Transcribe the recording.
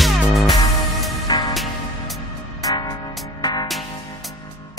(no speech)